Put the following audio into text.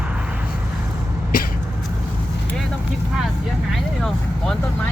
เอ๊ะต้องคิดค่าเสียหายด้วยเนาะถอนต้นไม้